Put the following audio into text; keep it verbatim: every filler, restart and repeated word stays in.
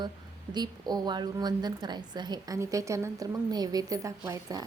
दीप ओवाळून वंदन करायचं आहे आणि त्याच्यानंतर मग नैवेद्य दाखवायचा.